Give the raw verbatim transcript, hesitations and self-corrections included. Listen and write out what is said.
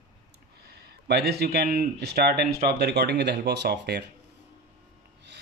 By this you can start and stop the recording with the help of software.